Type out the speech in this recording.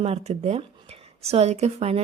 ಮಾಡ್ತಿದ್ದೆ. ಸೊ ಅದಕ್ಕೆ ಫೈನಲ್.